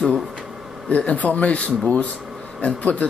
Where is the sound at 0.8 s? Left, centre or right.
Left.